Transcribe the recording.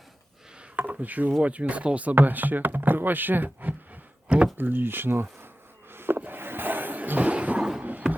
Почувати він став себе ще краще. Отлично.